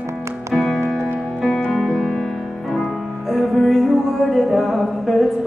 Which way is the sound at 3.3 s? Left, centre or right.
Centre.